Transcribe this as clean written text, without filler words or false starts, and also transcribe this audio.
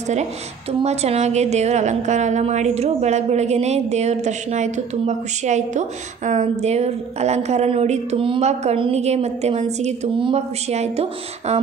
ತುಂಬ ಚೆನ್ನಾಗಿ ದೇವರ ಅಲಂಕಾರ ಎಲ್ಲ ಮಾಡಿದರು. ಬೆಳಗ್ಗೆನೇ ದೇವ್ರ ದರ್ಶನ ಆಯಿತು, ತುಂಬ ಖುಷಿ ಆಯಿತು. ದೇವ್ರ ಅಲಂಕಾರ ನೋಡಿ ತುಂಬ ಕಣ್ಣಿಗೆ ಮತ್ತು ಮನಸ್ಸಿಗೆ ತುಂಬ ಖುಷಿ ಆಯಿತು.